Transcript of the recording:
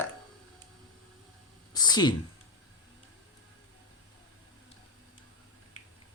Z Chin.